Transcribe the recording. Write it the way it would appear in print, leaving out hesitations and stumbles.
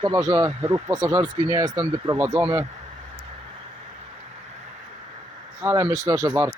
Szkoda, że ruch pasażerski nie jest tędy prowadzony, ale myślę, że warto.